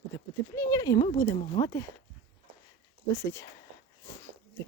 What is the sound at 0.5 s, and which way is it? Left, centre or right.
Speech, centre.